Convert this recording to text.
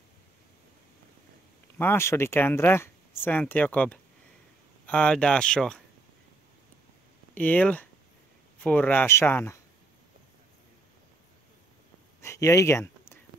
Második Endre, Szent Jakab áldása él forrásán. Ja igen.